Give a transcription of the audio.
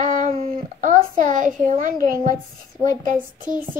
Also, if you're wondering what does TC